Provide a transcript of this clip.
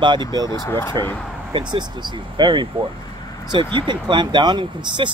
Bodybuilders who have trained, consistency is very important. So if you can clamp down on consistency,